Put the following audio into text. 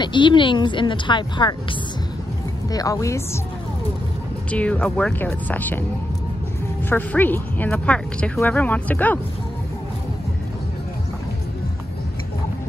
The evenings in the Thai parks, they always do a workout session for free in the park to whoever wants to go.